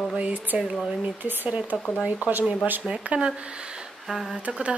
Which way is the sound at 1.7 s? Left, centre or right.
Centre.